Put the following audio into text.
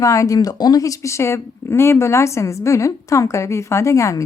Verdiğimde onu hiçbir şeye neye bölerseniz bölün tam kare bir ifade gelmeyecek.